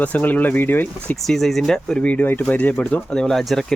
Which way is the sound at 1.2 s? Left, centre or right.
Centre.